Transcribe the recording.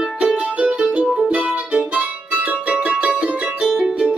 (no speech)